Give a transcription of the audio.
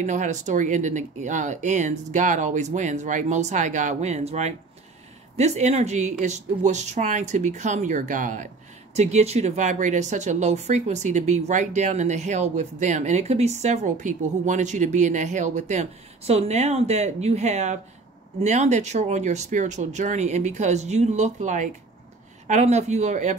Know how the story ends. God always wins, right? Most High God wins, right? This energy was trying to become your God, to get you to vibrate at such a low frequency, to be right down in the hell with them. And it could be several people who wanted you to be in that hell with them. So now that you're on your spiritual journey, and because you look like, I don't know if you are ever